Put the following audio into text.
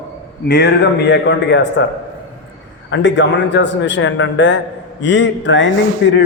నేరుగా మీ అకౌంట్కి వేస్తారు. అంటే గమనించాల్సిన విషయం ఏంటంటే ఈ ట్రైనింగ్ పీరియడ్.